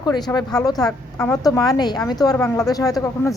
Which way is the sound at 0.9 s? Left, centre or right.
Centre.